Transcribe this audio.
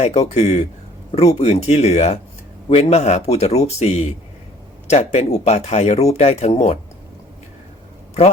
ๆก็คือ รูปอื่นที่เหลือ เว้นมหาภูตรูปสี่ จัดเป็นอุปาทายรูปได้ทั้งหมด เพราะ